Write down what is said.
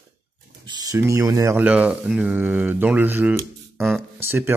Ce millionnaire-là, dans le jeu 1, c'est perdu.